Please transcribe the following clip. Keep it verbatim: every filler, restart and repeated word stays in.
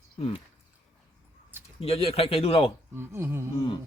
อืม เยอะๆใครใครดูเรา อืม อืม